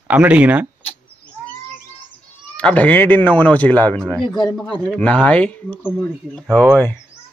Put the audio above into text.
आपने ढिंगना। अब ढगेनी दिन नौ नौ चिकला बिन नहाई। होय।